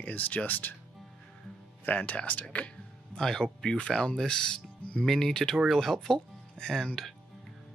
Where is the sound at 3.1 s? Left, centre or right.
Centre.